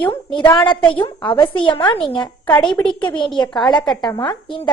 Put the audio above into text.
நிதானத்தையும் அவசியமா நீங்க கடைபிடிக்க வேண்டிய காலகட்டமா இந்த